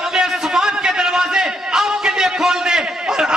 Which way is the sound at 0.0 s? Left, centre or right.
Centre.